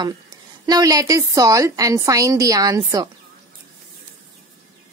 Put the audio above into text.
Now let us solve and find the answer.